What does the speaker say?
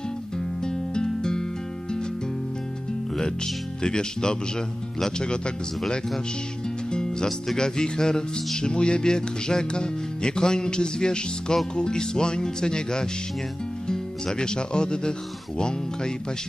Lecz ty wiesz dobrze, dlaczego tak zwlekasz. Zastyga wicher, wstrzymuje bieg rzeka, nie kończy zwierz skoku i słońce nie gaśnie. Zawiesza oddech łąka i pasie.